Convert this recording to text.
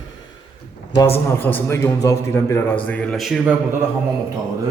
Vazın arxasında yoncalıq deyilən bir ərazidə yerləşir və burada da hamam otağıdır.